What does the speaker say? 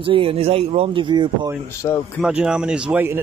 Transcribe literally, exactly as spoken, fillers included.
Here and there's eight rendezvous points, so can imagine how many's waiting at.